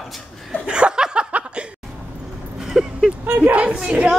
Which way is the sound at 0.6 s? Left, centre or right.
Centre.